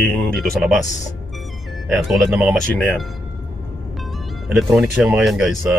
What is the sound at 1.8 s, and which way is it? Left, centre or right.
Speech, centre.